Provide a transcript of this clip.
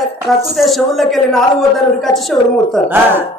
కక్కితే చెవుల్లోకి వెళ్ళి నాలుగు వద్దని ఉరికొచ్చి చెవులు మూస్తారు.